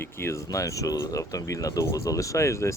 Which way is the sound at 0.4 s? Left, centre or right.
Left.